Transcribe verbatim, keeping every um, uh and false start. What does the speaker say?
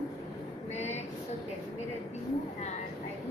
मैं इस वक्त दिल्ली में रहती हूँ and I.